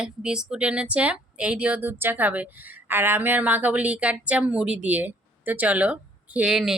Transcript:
Biscuit এনেছে, এই দিয়েও দুধ চা খাবে। আর আমি আর মা খাবো লিকার চা মুড়ি দিয়ে। তো চলো খেয়ে নে।